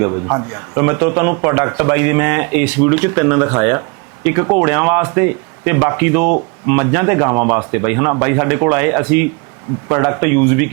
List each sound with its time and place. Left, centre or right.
0.0 s a man's voice: right